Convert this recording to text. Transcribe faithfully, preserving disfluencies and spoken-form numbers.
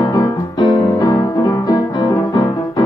(no speech)